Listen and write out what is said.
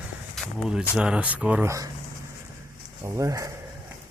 Будуть зараз скоро. Але.